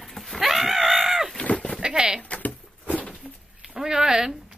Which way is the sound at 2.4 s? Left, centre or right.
Left.